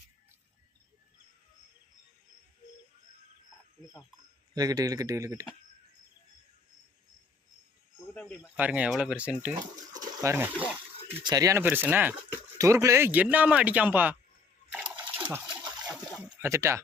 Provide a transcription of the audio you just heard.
இழுக்கட்டு இழுக்கட்டு இழுக்கட்டு. பாருங்க எவ்வளோ பெருசுன்ட்டு பாருங்க. சரியான பெருசுண்ணே. தூருக்குள்ளே என்னமா அடிக்காம்பா. அதுட்டா.